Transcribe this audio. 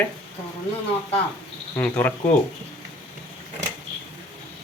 തുറന്നു നോക്കാം. തുറക്കൂ.